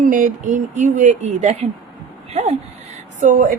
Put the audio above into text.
Made in UAE, দেখেন। হ্যাঁ, so.